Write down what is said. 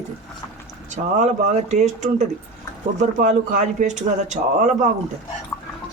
చాలా బాగా టేస్ట్ ఉంటుంది. కొబ్బరి పాలు కాజు పేస్ట్ కదా, చాలా బాగుంటుంది.